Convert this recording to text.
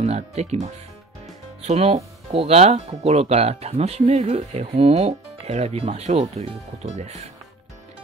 なってきます。その子が心から楽しめる絵本を選びましょうということです。